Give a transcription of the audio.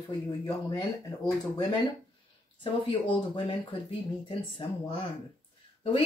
For you young men and older women. Some of you older women could be meeting someone. The